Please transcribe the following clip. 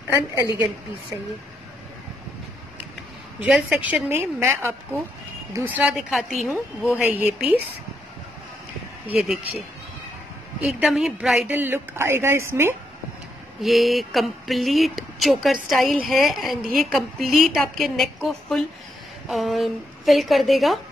And elegant piece है ये। Jewel section में मैं आपको दूसरा दिखाती हूँ, वो है ये पीस। ये देखिए, एकदम ही ब्राइडल लुक आएगा इसमें। ये कंप्लीट चोकर स्टाइल है एंड ये कंप्लीट आपके नेक को फुल फिल कर देगा।